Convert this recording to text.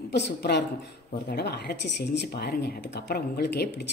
ரொம்ப சூப்பராக இருக்கும். ஒரு தடவை அரைச்சி செஞ்சு பாருங்கள், அதுக்கப்புறம் உங்களுக்கே பிடிச்சி.